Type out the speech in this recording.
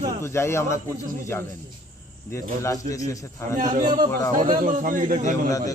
তো যাই আমরা করছি, উনি যাবেন। দিয়ে লাস্টে শেষে থানাতে ফোন করা হলো, দিয়ে ওনাদের।